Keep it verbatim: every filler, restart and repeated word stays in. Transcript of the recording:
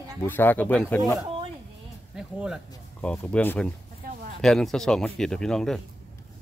บูชากระเบื้องเพิ่นเนาะ ไม่โคล่ะ ขอกระเบื้องเพิ่นแผ่นหนึงสักสองพันกีบเด้อพี่น้องเด้อ